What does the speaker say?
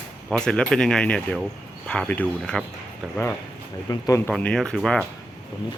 พอเสร็จแล้วเป็นยังไงเนี่ยเดี๋ยวพาไปดูนะครับ แต่ว่าในเบื้องต้นตอนนี้ก็คือว่าตอนนี้